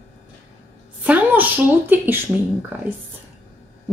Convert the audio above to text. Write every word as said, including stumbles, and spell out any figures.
Samo šuti i šminkaj se.